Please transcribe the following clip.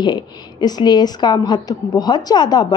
है, इसलिए इसका महत्व बहुत ज़्यादा।